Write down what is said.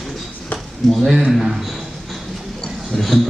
Moderna. Por ejemplo,